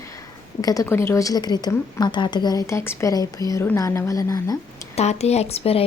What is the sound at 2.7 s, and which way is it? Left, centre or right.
Speech, left.